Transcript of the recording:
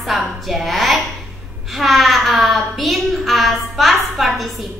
Subject, been as past participle.